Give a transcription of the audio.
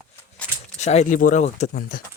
शाळेतली पोरं बघतात म्हणतात.